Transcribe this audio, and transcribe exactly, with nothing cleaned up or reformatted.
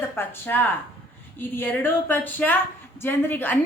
ಪಕ್ಷ. ಇದು ಎರಡೂ ಪಕ್ಷ ಜನರಿಗೆ.